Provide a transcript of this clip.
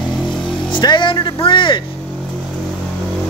Stay under the bridge.